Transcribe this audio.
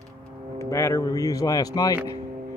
The battery we used last night.